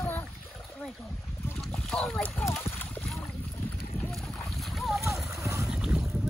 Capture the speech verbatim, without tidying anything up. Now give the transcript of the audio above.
Oh my god. Oh my god. Oh my god.